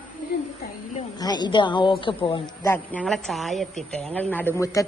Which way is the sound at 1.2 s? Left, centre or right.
Centre.